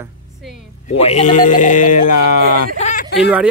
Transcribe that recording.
Sí. ¡Huela! ¿Y lo haría?